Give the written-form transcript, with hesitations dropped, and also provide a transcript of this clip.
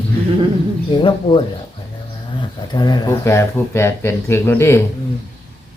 ถึงน้ำปูนล่ะพะนะก็เท่านั้นล่ะ ผู้แปลเป็นถึกแล้วดิ อืม